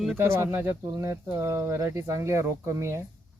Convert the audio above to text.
इतर वाहनाच्या तुलनेत व्हेरायटी चांगली आहे, रोग कमी आहे.